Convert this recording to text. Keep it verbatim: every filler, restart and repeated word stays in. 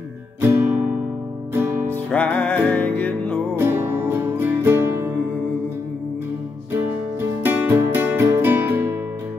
Try getting over you.